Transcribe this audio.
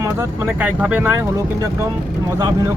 মাজত মানে কায়িকভাৱে নাই হ'লেও কিন্তু একদম মজা অভিনয়।